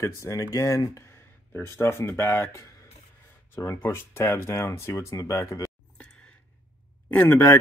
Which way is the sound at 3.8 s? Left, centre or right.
Left.